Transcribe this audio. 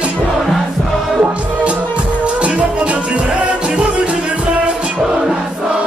Dis-moi combien tu m'aimes, dis-moi ce que j'ai fait.